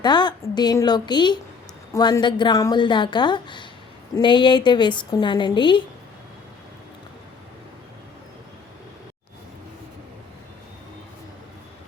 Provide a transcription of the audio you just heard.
దీనిలోకి 100 గ్రాముల దాకా నెయ్యి అయితే వేసుకున్నానండి.